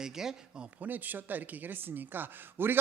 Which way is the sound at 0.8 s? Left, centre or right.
Right.